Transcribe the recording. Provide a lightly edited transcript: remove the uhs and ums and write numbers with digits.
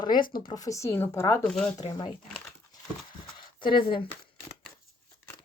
Корисну професійну пораду ви отримаєте. Терези.